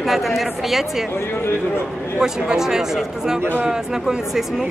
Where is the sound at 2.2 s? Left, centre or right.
Centre.